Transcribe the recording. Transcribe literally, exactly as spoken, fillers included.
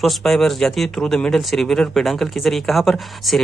Fibres जाती है through the middle cerebral peduncle के जरिए कहाँ पर?